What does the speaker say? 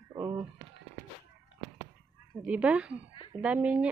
Oh. Di ba? Ang dami niya.